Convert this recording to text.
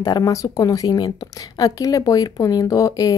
Dar más su conocimiento. Aquí les voy a ir poniendo.